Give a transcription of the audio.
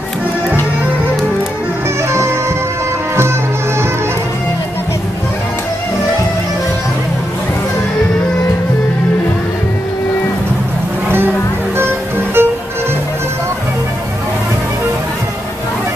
(no speech)